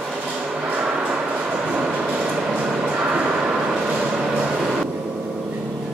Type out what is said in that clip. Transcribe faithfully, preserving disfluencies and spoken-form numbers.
(no speech)